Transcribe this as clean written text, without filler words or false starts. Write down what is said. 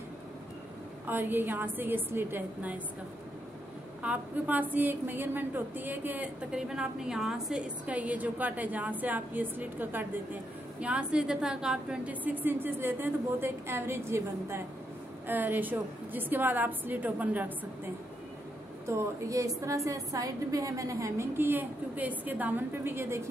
और ये यहाँ से ये स्लिट है इतना इसका। आपके पास ये एक मेजरमेंट होती है कि तकरीबन आपने यहाँ से इसका ये जो कट है, जहाँ से आप ये स्लिट का कट देते हैं, यहाँ से इधर तक आप 26 इंचेस लेते हैं तो बहुत एक एवरेज ये बनता है रेशो, जिसके बाद आप स्लिट ओपन रख सकते हैं। तो ये इस तरह से साइड भी है, मैंने हेमिंग की है क्योंकि इसके दामन पे भी ये देखिए।